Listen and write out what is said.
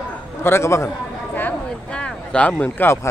เท่าไหร่ก็ว่ากัน 39,000 39,000